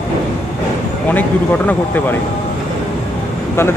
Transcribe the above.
অনেক দুর্ঘটনা ঘটতে পারে। তাহলে।